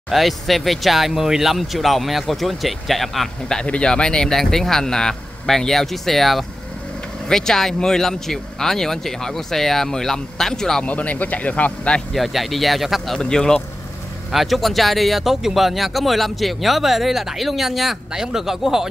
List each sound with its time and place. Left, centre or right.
0.1 s speech: centre
3.6 s speech: left
10.8 s speech: left
12.1 s speech: centre
13.2 s speech: centre
14.3 s speech: centre